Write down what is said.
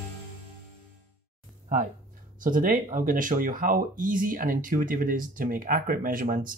Hi, so today I'm going to show you how easy and intuitive it is to make accurate measurements.